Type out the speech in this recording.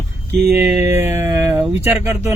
की विचार करतो.